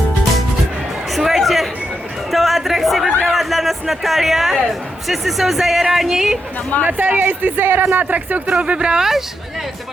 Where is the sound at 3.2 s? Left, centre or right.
Centre.